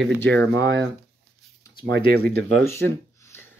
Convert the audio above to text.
David Jeremiah. It's my daily devotion.